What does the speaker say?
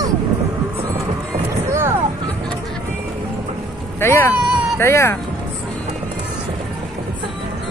Saya. Saya.